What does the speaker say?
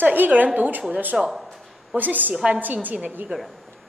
这一个人独处的时候，我是喜欢静静的一个人。